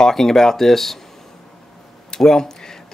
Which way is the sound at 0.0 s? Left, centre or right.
Centre.